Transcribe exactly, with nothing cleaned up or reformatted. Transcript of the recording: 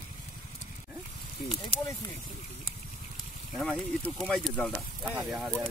হ্যাঁ মাহি একটু কমাই দে জালটা। আহারে আহারে।